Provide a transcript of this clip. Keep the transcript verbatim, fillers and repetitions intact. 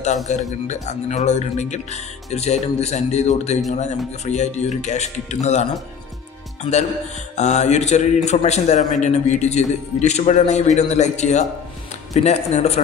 ആൾക്കാരൊക്കെ ഉണ്ട്. അങ്ങനെയുള്ളവരുണ്ടെങ്കിൽ തീർച്ചയായിട്ടും ഇത് സെൻഡ് ചെയ്ത് കൊടുത്തു കഴിഞ്ഞാൽ നമുക്ക് ഫ്രീ ആയിട്ട് ഈ ഒരു ക്യാഷ് കിട്ടുന്നതാണ്. എന്തായാലും ഈ ഒരു ചെറിയൊരു ഇൻഫർമേഷൻ തരാൻ വേണ്ടിയാണ് വീഡിയോ ചെയ്ത്. വീഡിയോ ഇഷ്ടപ്പെടുകയാണെങ്കിൽ വീഡിയോ ഒന്ന് ലൈക്ക് ചെയ്യുക. പിന്നെ നിങ്ങളുടെ ഫ്രണ്ട്.